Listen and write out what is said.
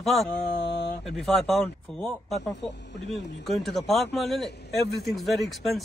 Park? It'll be £5. For what? £5 for what? What do you mean? You're going to the park, man, innit? Everything's very expensive.